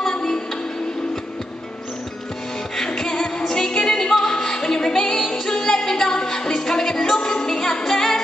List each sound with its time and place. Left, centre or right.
0.1 s music: centre
3.0 s music: centre